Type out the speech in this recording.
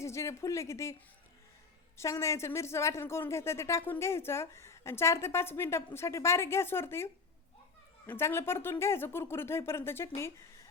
जिरे फुलले की ती शेंगदाण्याचं मिरचं वाटण करून घ्यायचं, ते टाकून घ्यायचं आणि 4 ते 5 मिनटासाठी बारीक गॅसवरती चांगलं परतून घ्यायचं कुरकुरीत होईपर्यंत चटणी.